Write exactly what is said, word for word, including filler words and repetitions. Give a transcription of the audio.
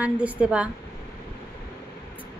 दिसते पहा.